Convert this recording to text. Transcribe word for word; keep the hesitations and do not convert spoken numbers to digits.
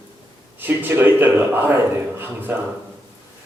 실체가 있다는 걸 알아야 돼요. 항상.